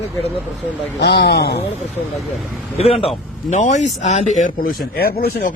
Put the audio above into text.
കിടന്ന പ്രശ്നം ഉണ്ടാക്കി. പ്രശ്നം ഉണ്ടാക്കിയല്ല. ഇത് കണ്ടോ, noise and air pollution. Air pollution.